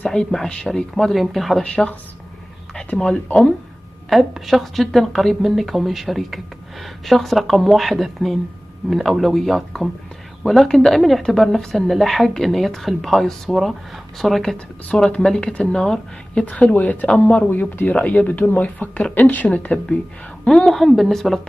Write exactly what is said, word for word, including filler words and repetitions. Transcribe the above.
سعيد مع الشريك. ما أدري، يمكن هذا الشخص احتمال أم، أب، شخص جدا قريب منك أو من شريكك، شخص رقم واحد اثنين من أولوياتكم، ولكن دائما يعتبر نفسه أنه له حق أنه يدخل بهاي الصورة، صورة، صورة ملكة النار، يدخل ويتأمر ويبدي رأيه بدون ما يفكر أنت شنو تبي. مو مهم بالنسبة.